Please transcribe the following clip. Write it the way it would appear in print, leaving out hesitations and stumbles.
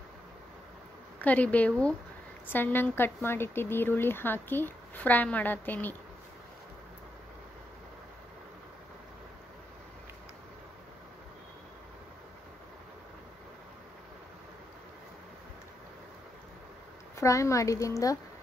ಕರಿಬೇವು, ಸಣ್ಣಂಗೆ ಕಟ್ ಮಾಡಿಟ್ಟಿದ್ದ ಈರುಳ್ಳಿ ಹಾಕಿ fry ಮಾಡತ್ತೇನೆ. Fry ಮಾಡಿದಿಂದ.